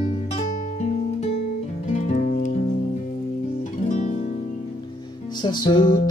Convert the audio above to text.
Sa su.